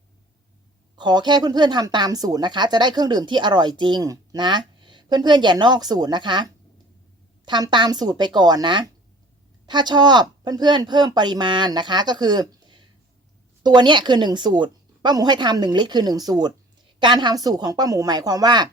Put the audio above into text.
ขอแค่เพื่อนๆทำตามสูตรนะคะ จะได้เครื่องดื่มที่อร่อยจริงนะ เพื่อนๆอย่านอกสูตรนะคะ ทำตามสูตรไปก่อนนะ ถ้าชอบเพื่อนๆเพิ่มปริมาณนะคะ ก็คือ ตัวเนี้ยคือ1สูตรป้าหมูให้ทำ1 ลิตรคือ1สูตร การทำสูตรของป้าหมูหมายความว่า